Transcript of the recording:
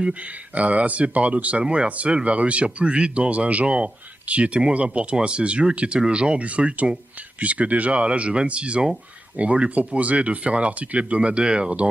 Assez paradoxalement, Herzfeld va réussir plus vite dans un genre qui était moins important à ses yeux, qui était le genre du feuilleton, puisque déjà à l'âge de 26 ans, on va lui proposer de faire un article hebdomadaire dans